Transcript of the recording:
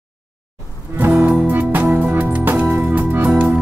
(no speech)